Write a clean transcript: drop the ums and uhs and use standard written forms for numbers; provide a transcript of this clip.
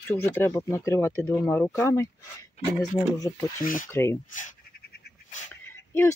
Цю вже треба б накривати двома руками, я не зможу, вже потім накрию. І ось.